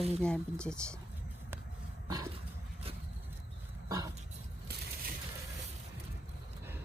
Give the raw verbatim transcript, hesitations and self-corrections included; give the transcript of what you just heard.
걸리냐의 문제지.